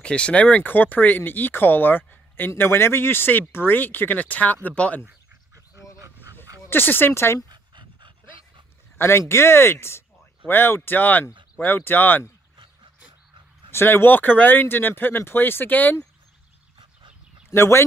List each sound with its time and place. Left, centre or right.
0.0 s speech: centre
5.9 s dog: right
6.7 s speech: left
8.9 s speech: left
13.7 s speech: left
17.5 s speech: left